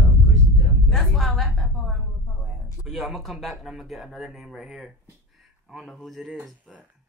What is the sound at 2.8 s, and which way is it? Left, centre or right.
Speech, centre.